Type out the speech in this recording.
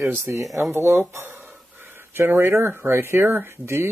Is the envelope generator right here, D.